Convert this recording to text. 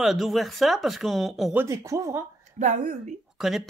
D'ouvrir ça parce qu'on redécouvre. Bah oui. On connaît.